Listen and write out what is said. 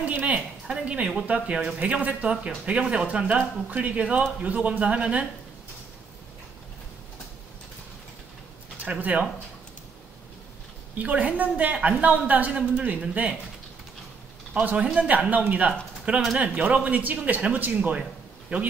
하는 김에 요것도 할게요. 요 배경색도 할게요. 배경색 어떻게 한다? 우클릭해서 요소 검사하면은 잘 보세요. 이걸 했는데 안 나온다 하시는 분들도 있는데, 저 했는데 안 나옵니다. 그러면은 여러분이 찍은 게 잘못 찍은 거예요. 여기.